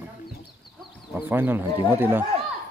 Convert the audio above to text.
A final han ti ngawt ila.